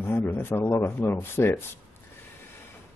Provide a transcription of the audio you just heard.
That's a lot of little sets.